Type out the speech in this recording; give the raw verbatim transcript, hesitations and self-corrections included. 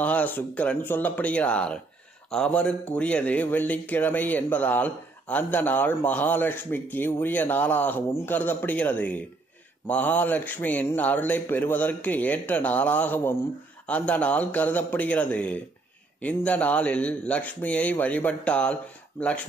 சுக்கிரன் சொல்லப்படுகிறார். அவருக்குரியது வெள்ளிக்கிழமை என்பதால் அந்த நாள் மகாலட்சுமிக்கு உரிய நாளாகவும் கருதப்படுகிறது. மகாலட்சுமியின் அருளை பெறுவதற்கு ஏற்ற நாளாகவும் அந்த நாள் கருதப்படுகிறது. இந்த நாளில் லக்ஷ்மியை வழிபட்டால் லக்ஷ்மி.